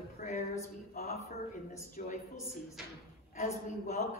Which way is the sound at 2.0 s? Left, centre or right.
Left.